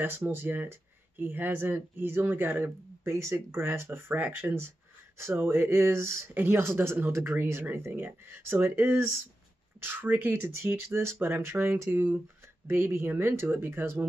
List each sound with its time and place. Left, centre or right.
0.0 s speech: right
6.3 s speech: right
8.7 s speech: right